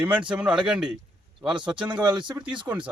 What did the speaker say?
Demands ఏమన్నా అడగండి, వాళ్ళు స్వచ్ఛందంగా వాళ్ళు ఇస్తే మీరు తీసుకోండి సార్.